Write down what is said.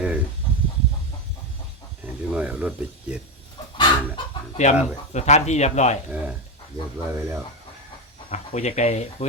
อ ให้เด็กน้อยเอารถไปเจ็ดนั่นแหละ เตรียมสถานที่เรียบร้อย เออ เรียบร้อยไปแล้ว อ่ะ ผู้ใหญ่ไกลผู้